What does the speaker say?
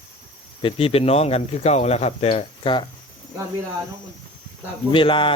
เป็นพี่เป็นน้องกันคือเก่าแล้วครับ แต่ก็ การเวลาเนาะมัน เวลา